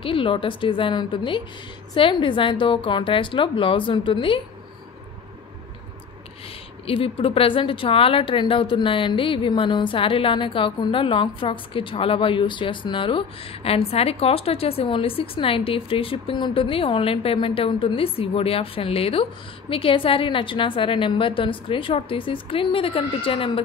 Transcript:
Lotus design ఉంటుంది. Same డిజైన్తో కాంట్రాస్ట్లో బ్లౌజ్ ఉంటుంది. ఇవి ఇప్పుడు ప్రజెంట్ చాలా ట్రెండ్ అవుతున్నాయండి. ఇవి మనం శారీలానే కాకుండా లాంగ్ ఫ్రాక్స్కి చాలా బాగా యూస్ చేస్తున్నారు. అండ్ శారీ కాస్ట్ వచ్చేసి only 690, free shipping ఉంటుంది. ఆన్లైన్ పేమెంటే ఉంటుంది, సిఓడి ఆప్షన్ లేదు. మీకు ఏ శారీ నచ్చినా సరే నెంబర్తో స్క్రీన్ షాట్ తీసి స్క్రీన్ మీద కనిపించే నెంబర్.